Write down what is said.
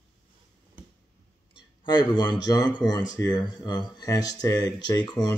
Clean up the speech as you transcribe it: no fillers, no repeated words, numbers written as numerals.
Hi everyone, John Corns here, hashtag JCorns.